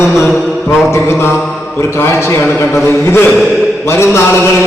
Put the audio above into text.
നിന്ന് പ്രവർത്തിക്കുന്ന ഒരു കാഴ്ചയാണ് കണ്ടത്. ഇത് വരുന്ന ആളുകളിൽ.